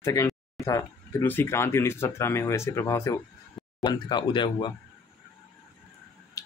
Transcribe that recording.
Second था। फिर रूसी क्रांति 1917 में हुए, ऐसे प्रभाव से पंथ का उदय हुआ।